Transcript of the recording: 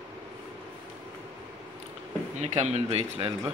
نكمل بقية العلبة.